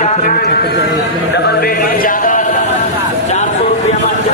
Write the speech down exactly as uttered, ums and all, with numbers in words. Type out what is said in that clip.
Double બેડની ચાદર ચારસો રૂપિયામાં.